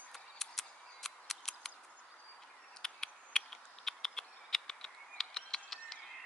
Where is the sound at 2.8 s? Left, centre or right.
Centre.